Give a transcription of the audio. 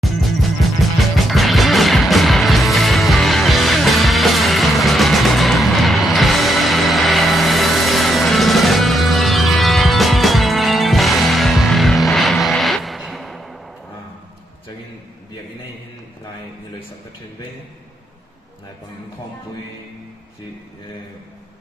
Changin biakin ei hin hla ni loi sak ta thin ve. Naipang inkhawmpui chi,